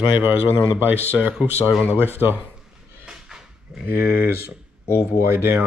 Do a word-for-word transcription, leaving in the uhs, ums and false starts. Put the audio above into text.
Mevos when they're on the base circle, so when the lifter is all the way down.